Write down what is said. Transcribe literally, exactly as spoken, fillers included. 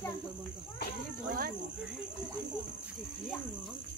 देखिए।